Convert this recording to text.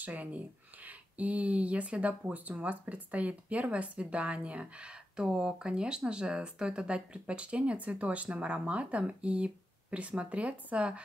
И если, допустим, у вас предстоит первое свидание, то, конечно же, стоит отдать предпочтение цветочным ароматам и присмотреться.